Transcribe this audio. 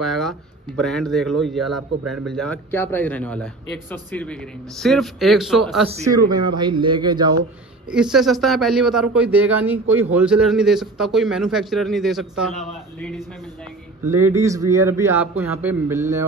पाएगा। ब्रांड देख लो, ये वाला आपको ब्रांड मिल जाएगा। क्या प्राइस रहने वाला है? 180 रुपये की रेंज में, सिर्फ 180 रुपये में भाई लेके जाओ। इससे सस्ता मैं पहले बता रहा हूँ कोई देगा नहीं, कोई होलसेलर नहीं दे सकता, कोई मैन्युफैक्चरर नहीं दे सकता। लेडीज में मिल जाएंगी, लेडीज वियर भी आपको यहाँ पे मिलने।